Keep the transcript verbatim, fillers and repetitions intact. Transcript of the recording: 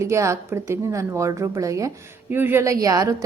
ಹಾಕ್ಬಿಡ್ತೀನಿ ನಾನು ವಾರ್ಡ್ರೋಬ್ ಒಳಗೆ. ಯೂಶ್ವಲಾಗಿ ಯಾರು.